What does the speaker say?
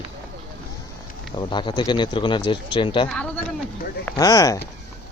তারপর ঢাকা থেকে নেত্রকোনার যে ট্রেনটা, হ্যাঁ।